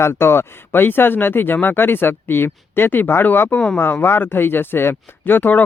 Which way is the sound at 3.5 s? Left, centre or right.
Centre.